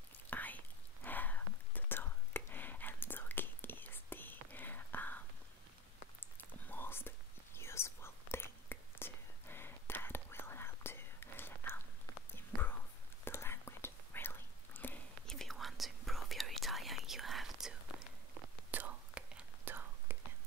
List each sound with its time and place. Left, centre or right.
0.3 s whispering: centre
6.3 s whispering: centre
13.2 s whispering: centre